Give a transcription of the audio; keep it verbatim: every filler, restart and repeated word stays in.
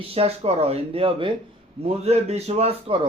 বিশ্বাস করো, হিন্দি হবে মুঝে বিশ্বাস করো।